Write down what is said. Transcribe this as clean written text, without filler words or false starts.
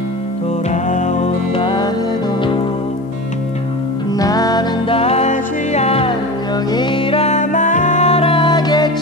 돌아온다 해도 나는 다시 안녕이라 말하겠지.